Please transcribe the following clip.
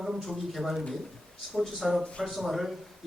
조기 개발 및 스포츠 산업 활성화를.